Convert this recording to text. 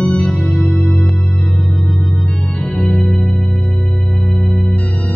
(no speech)